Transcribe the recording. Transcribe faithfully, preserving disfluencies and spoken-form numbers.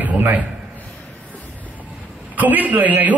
Hôm nay không ít người ngày hôm